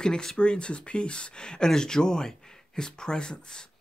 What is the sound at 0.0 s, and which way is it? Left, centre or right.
Speech, centre.